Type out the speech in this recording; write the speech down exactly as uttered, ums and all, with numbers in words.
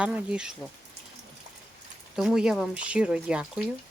Дійшло. Тому я вам щиро дякую.